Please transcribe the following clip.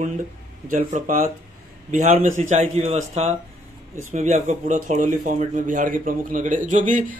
कुंड, जलप्रपात, बिहार में सिंचाई की व्यवस्था, इसमें भी आपका पूरा थॉरोली फॉर्मेट में बिहार के प्रमुख नगरें, जो भी।